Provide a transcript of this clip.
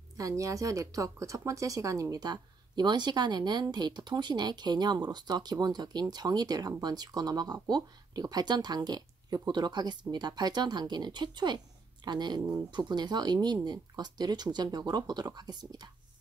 네, 안녕하세요. 네트워크 첫 번째 시간입니다. 이번 시간에는 데이터 통신의 개념으로서 기본적인 정의들 한번 짚고 넘어가고 그리고 발전 단계를 보도록 하겠습니다. 발전 단계는 최초의 라는 부분에서 의미 있는 것들을 중점적으로 보도록 하겠습니다.